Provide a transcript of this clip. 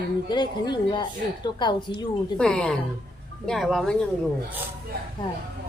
นี่ก็เลยคะนิ่งว่าเลขตัวเก่าสิอยู่จัง แม่นยายว่ามันยังอยู่ ค่ะ